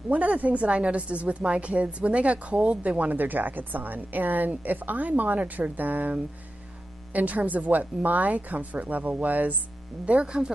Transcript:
One of the things that I noticed is with my kids, when they got cold, they wanted their jackets on. And if I monitored them in terms of what my comfort level was, their comfort